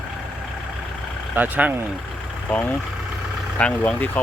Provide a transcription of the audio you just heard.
ตาชั่งของ ทางหลวงที่เขา